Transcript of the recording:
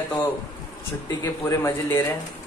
तो छुट्टी के पूरे मजे ले रहे हैं।